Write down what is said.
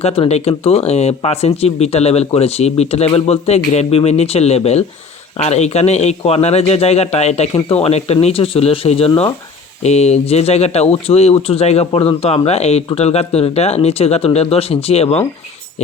গাঁথুনিটা কিন্তু 5 ইঞ্চি beta level করেছি। Beta level বলতে গ্রেড বিমের নিচের লেভেল। আর এইখানে এই কর্নারে যে জায়গাটা, এটা কিন্তু অনেকটা নিচু ছিল, সেই জন্য এই যে জায়গাটা উঁচু, এই উঁচু জায়গা পর্যন্ত আমরা এই টোটাল গাঁথুনিটা, নিচের গাঁথুনিটা 10 ইঞ্চি এবং